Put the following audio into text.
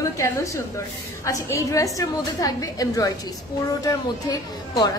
কেন সুন্দর। আচ্ছা, এই ড্রেসটার মধ্যে থাকবে এমব্রয়ডারি, পুরোটার মধ্যে করা।